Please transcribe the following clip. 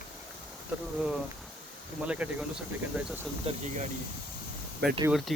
तर तुम्हाला एका ठिकाणी दुसऱ्या ठिकाणी जायचं असेल तर ही गाडी बॅटरीवरती.